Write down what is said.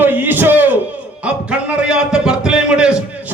ഈശോ ആ കണ്ണറിയാത്ത ബർത്ത്ലേമുടെ.